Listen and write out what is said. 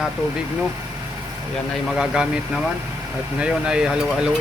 Tubig, no. Ayan ay magagamit naman. At ngayon ay halo-halo.